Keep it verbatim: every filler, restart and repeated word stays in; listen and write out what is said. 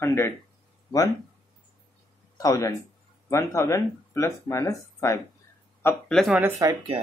Hundred, one thousand, one thousand plus minus five. अब plus minus five क्या है?